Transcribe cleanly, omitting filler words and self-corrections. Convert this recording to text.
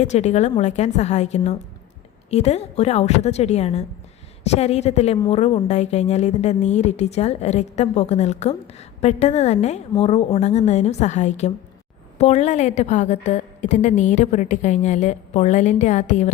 ചെടികൾ മുളയ്ക്കാൻ സഹായിക്കുന്നു. ഇത് ഒരു ഔഷധ ചെടിയാണ്. ശരീരത്തിലെ മുറിവുണ്ടായിക്കഴിഞ്ഞാൽ ഇതിൻ്റെ നീരിറ്റിച്ചാൽ രക്തം പോക്ക് നിൽക്കും. പെട്ടെന്ന് തന്നെ മുറിവ് ഉണങ്ങുന്നതിനും സഹായിക്കും. പൊള്ളലേറ്റ ഭാഗത്ത് ഇതിൻ്റെ നീര് പുരട്ടിക്കഴിഞ്ഞാൽ പൊള്ളലിൻ്റെ ആ തീവ്രത.